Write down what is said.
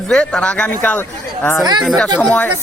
তারা আগামীকাল 3টার সময়।